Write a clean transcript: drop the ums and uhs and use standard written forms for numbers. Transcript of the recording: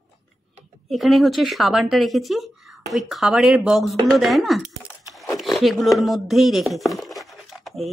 এখানে হচ্ছে সাবানটা রেখেছি, ওই খাবারের বক্সগুলো দেয় না, সেগুলোর মধ্যেই রেখেছি।